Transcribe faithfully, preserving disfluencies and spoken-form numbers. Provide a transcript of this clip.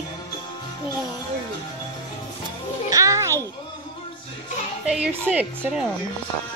I. Hey, you're sick. Sit down.